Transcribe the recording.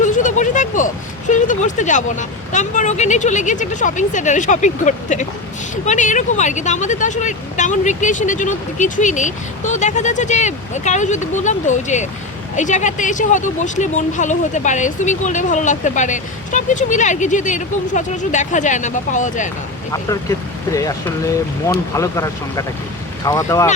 শুধু শুধু বসে থাকবো, শুধু শুধু বসতে যাবো না। তো আমি পরে ওকে নিয়ে চলে গিয়েছি একটা শপিং সেন্টারে শপিং করতে, মানে এরকম আর কি। তো আমাদের তো আসলে তেমন রিক্রিয়েশনের জন্য কিছুই নেই। তো দেখা যাচ্ছে যে কারো যদি বললাম তো যে এই জায়গাতে এসে হয়তো বসলে মন ভালো হতে পারে, সুইমিং করলে ভালো লাগতে পারে, সব কিছু মিলে আর কি, যেহেতু এরকম সচরাচর দেখা যায় না বা পাওয়া যায় না, এটাই। আপনার ক্ষেত্রে আসলে মন ভালো করার সংজ্ঞাটা কি? খাওয়া দাওয়া? না।